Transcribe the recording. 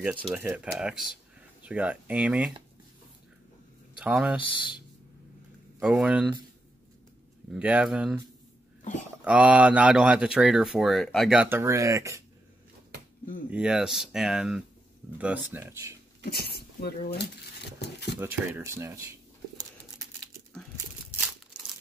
Get to the hit packs. So we got Amy, Thomas, Owen, Gavin. Ah, now I don't have to trade her for it. I got the Rick. Yes, and the snitch. Literally. The trader snitch.